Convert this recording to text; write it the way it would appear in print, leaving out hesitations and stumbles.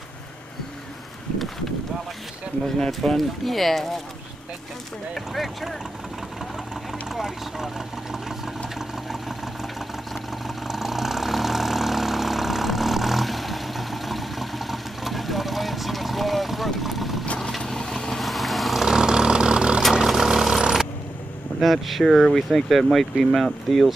Wasn't that fun? Yeah. Picture. Everybody saw that. We're not sure. We think that might be Mount Thielsen.